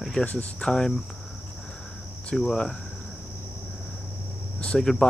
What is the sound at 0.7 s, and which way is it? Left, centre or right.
Speech, centre.